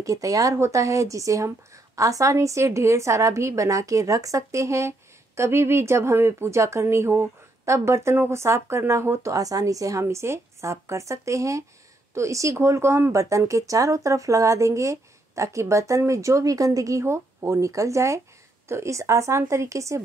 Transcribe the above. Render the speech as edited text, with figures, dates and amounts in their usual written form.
के तैयार होता है, जिसे हम आसानी से ढेर सारा भी बना के रख सकते हैं। कभी भी जब हमें पूजा करनी हो, तब बर्तनों को साफ़ करना हो तो आसानी से हम इसे साफ़ कर सकते हैं। तो इसी घोल को हम बर्तन के चारों तरफ लगा देंगे ताकि बर्तन में जो भी गंदगी हो वो निकल जाए। तो इस आसान तरीके से।